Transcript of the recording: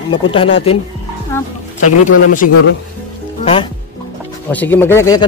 Mapuntahan natin. Opo. Saglit lang naman siguro. Ha? O sige, magaya-gaya ka.